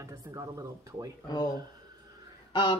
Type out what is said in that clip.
Dentist and got a little toy. Oh.